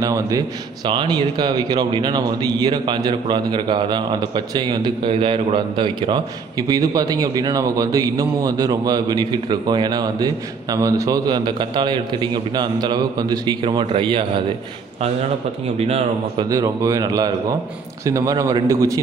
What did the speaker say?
வந்து சாணி எதுக்காக வைக்கிறோம் அப்படின்னா நம்ம வந்து ஈரம் காஞ்சிடக்கூடாதுங்கிறக்காக தான், அந்த பச்சை வந்து இதாகிடக்கூடாதுன்னு தான் வைக்கிறோம். இப்போ இது பார்த்திங்க அப்படின்னா நமக்கு வந்து இன்னமும் வந்து ரொம்ப பெனிஃபிட் இருக்கும். ஏன்னா வந்து நம்ம அந்த சோத்து அந்த கத்தாழை எடுத்துக்கிட்டிங்க அப்படின்னா அந்த அளவுக்கு வந்து சீக்கிரமாக ட்ரை ஆகாது. அதனால் பார்த்திங்க அப்படின்னா நமக்கு வந்து ரொம்பவே நல்லாயிருக்கும். ஸோ இந்த மாதிரி நம்ம ரெண்டு குச்சி.